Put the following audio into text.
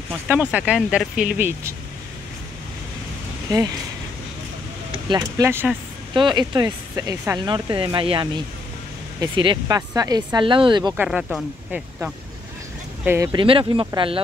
Estamos acá en Deerfield Beach. Las playas, todo esto es al norte de Miami. Es decir, es al lado de Boca Ratón esto. Primero fuimos para el lado